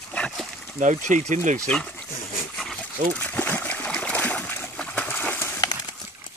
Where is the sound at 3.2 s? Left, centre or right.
Left.